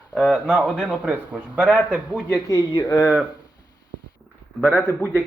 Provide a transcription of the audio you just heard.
На один оприскувач. Берете будь-який.